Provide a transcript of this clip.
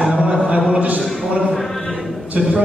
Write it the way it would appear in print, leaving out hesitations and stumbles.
I want to throw.